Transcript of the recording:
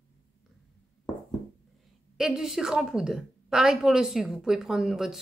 Et du sucre en poudre. Pareil pour le sucre, vous pouvez prendre votre